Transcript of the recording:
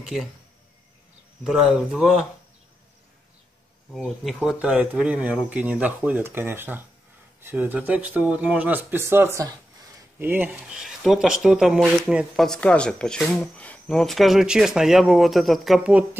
Drive 2. Вот, не хватает времени, руки не доходят, конечно. Все это так, что вот можно списаться. И кто-то что-то, может, мне подскажет. Почему? Ну вот скажу честно, я бы вот этот капот.